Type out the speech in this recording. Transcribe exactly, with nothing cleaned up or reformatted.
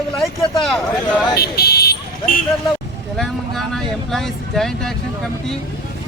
ఐక్యత. పెన్షనర్ల Telangana Employees Joint Action Committee.